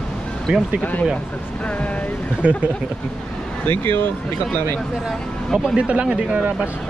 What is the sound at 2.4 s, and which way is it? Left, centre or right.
Speech, right.